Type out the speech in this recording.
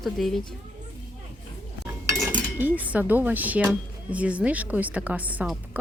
9. І садова ще зі знижкою ось така сапка.